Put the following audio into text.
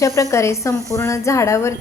अशा प्रकारे संपूर्ण झाडावर.